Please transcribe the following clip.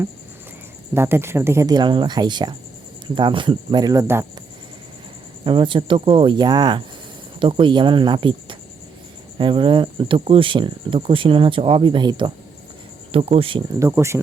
দাঁতের দেখে দিলাম হলো হাইসা, দাঁত বেরোলো দাঁত। তারপর হচ্ছে তোকো ইয়া, তোকো ইয়া মানে নাপিত। তারপরে দোকুশিন, দোকুশিন মানে হচ্ছে অবিবাহিত। দোকুশিন, দোকুশিন।